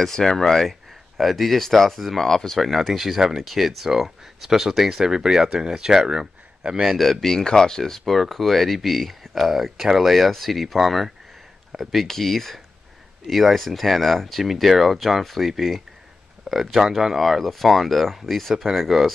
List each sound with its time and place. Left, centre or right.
0.0 s speech: centre
1.1 s speech: centre
2.6 s speech: centre
6.8 s speech: centre